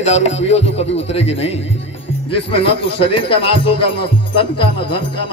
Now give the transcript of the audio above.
दारू पियो जो कभी उतरेगी नहीं, जिसमें न तो शरीर का नाश होगा, न तन का, न धन का।